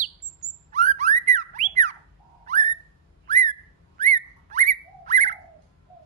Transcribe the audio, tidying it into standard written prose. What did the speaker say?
(no speech)